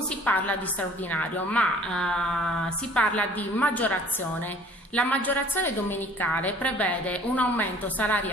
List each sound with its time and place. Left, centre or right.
0.2 s a woman's voice: centre
4.9 s a woman's voice: centre